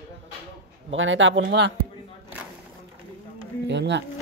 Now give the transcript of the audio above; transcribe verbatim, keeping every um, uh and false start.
Baka naitapon mo na. Yun nga.